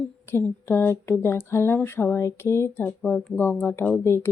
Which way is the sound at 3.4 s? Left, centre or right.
Left.